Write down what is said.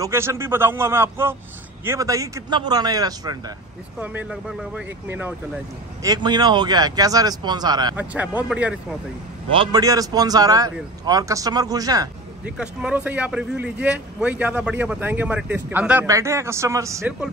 Location भी बताऊंगा मैं आपको। ये बताइए कितना पुराना ये रेस्टोरेंट है? इसको हमें लगभग 1 महीना हो चला है जी। 1 महीना हो गया है। कैसा रिस्पॉन्स आ रहा है? अच्छा है, बहुत बढ़िया रिस्पॉन्स है जी। बहुत बढ़िया रिस्पॉन्स आ रहा है। और कस्टमर खुश हैं? जी, कस्टमरों से ही आप रिव्यू लीजिए, वही ज्यादा बढ़िया बताएंगे हमारे टेस्ट के बारे में। अंदर बैठे हैं कस्टमर्स? बिल्कुल।